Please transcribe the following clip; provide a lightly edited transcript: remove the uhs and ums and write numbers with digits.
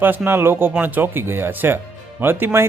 આસપાસના લોકો પણ ચોંકી ગયા છે. મળતી માહિતી.